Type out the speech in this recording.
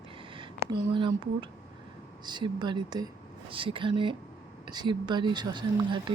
গঙ্গারামপুর শিববাড়িতে। সেখানে শিববাড়ি শ্মশান ঘাটে।